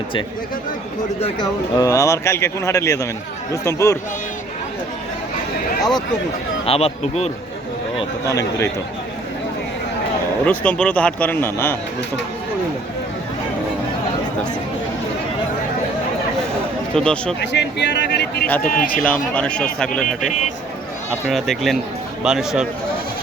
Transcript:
হচ্ছে। ও, আবার কালকে কোন হাটে নিয়ে যাবেন? রুস্তমপুর? আবাদপুকুর। ও, তো অনেক দূরেই তো। রুস্তমপুরও তো হাট করেন না? না, রুস্তম। বুঝতে পারছি। তো দর্শক, এতক্ষণ ছিলাম বানেশ্বর ছাগলের হাটে। আপনারা দেখলেন বানেশ্বর।